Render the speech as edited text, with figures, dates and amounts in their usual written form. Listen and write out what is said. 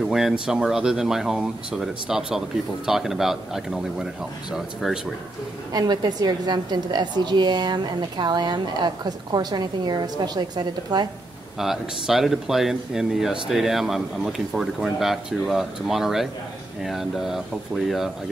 To win somewhere other than my home so that it stops all the people talking about I can only win at home. So it's very sweet. And with this, you're exempt into the SCGAM and the Cal-Am course or anything you're especially excited to play? Excited to play in the State Am. I'm looking forward to going back to Monterey, and hopefully I